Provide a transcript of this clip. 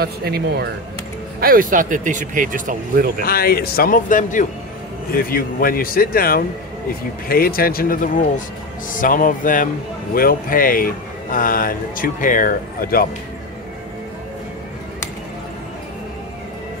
Anymore. I always thought that they should pay just a little bit. Some of them do. When you sit down, if you pay attention to the rules, some of them will pay on two pair a double.